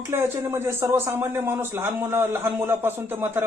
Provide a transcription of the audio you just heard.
कुठल्या याच्याने म्हणजे सर्वसामान्य माणूस लहान मुलापासून ते म्हाताऱ्या.